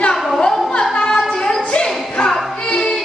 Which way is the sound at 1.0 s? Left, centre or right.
Centre.